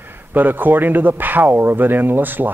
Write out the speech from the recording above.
but according to the power of an endless life.